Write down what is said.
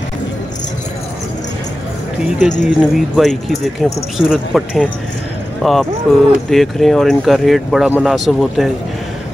ठीक है जी, नवीद भाई की देखें खूबसूरत पट्ठे आप देख रहे हैं और इनका रेट बड़ा मुनासिब होता है।